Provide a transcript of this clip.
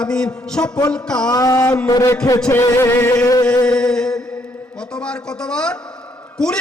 আলামিন সফল কাম রেখেছে। কতবার কতবার? 20।